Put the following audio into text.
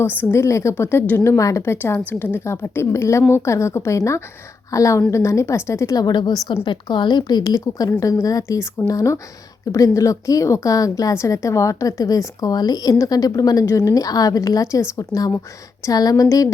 వస్తుంది, లేకపోతే జున్ను మాడిపోయే ఛాన్స్ ఉంటుంది. కాబట్టి బెల్లము కరగకపోయినా అలా ఉంటుందని ఫస్ట్ అయితే ఇట్లా వడబోసుకొని పెట్టుకోవాలి. ఇప్పుడు ఇడ్లీ కుక్కర్ ఉంటుంది కదా, తీసుకున్నాను. ఇప్పుడు ఇందులోకి ఒక గ్లాసు అయితే వాటర్ అయితే వేసుకోవాలి. ఎందుకంటే ఇప్పుడు మనం జున్నుని ఆవిరిలా చేసుకుంటున్నాము. చాలామంది.